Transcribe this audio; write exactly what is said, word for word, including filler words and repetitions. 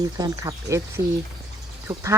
แฟนคลับ เอฟ ซี ทุกท่าน